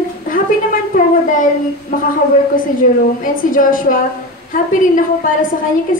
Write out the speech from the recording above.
Happy naman po ako dahil makaka-work ko si Jerome and si Joshua. Happy rin ako para sa kanya kasi.